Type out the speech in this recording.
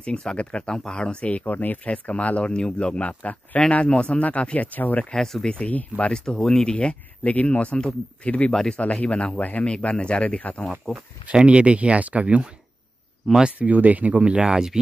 सिंह स्वागत करता हूं पहाड़ों से एक और नई फ्रेश कमाल और न्यू ब्लॉग में आपका। फ्रेंड आज मौसम ना काफ़ी अच्छा हो रखा है, सुबह से ही बारिश तो हो नहीं रही है लेकिन मौसम तो फिर भी बारिश वाला ही बना हुआ है। मैं एक बार नज़ारे दिखाता हूँ आपको। फ्रेंड ये देखिए आज का व्यू, मस्त व्यू देखने को मिल रहा है आज भी।